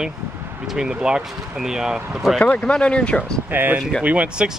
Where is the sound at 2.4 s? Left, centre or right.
Centre.